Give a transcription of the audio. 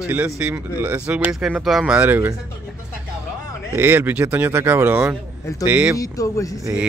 Chile sí, esos güeyes caen a toda madre, güey. Ese Toñito está cabrón, ¿eh? Sí, el pinche Toño está cabrón. El Toñito, güey, sí, Sí.